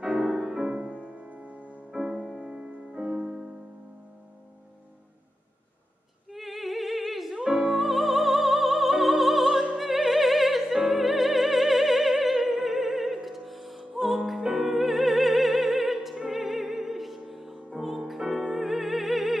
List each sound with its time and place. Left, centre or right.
0.0 s music: centre
0.7 s music: right
1.9 s music: centre
6.3 s opera: centre
7.3 s music: centre
7.7 s music: centre